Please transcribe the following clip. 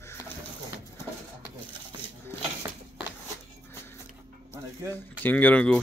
Mana uka. Kengurunga.